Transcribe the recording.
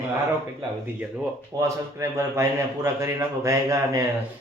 મારો કેટલા વધી ગયા જુઓ. 100 સબસ્ક્રાઈબર ભાઈને પૂરા કરી નાખો ગાય ગા અને.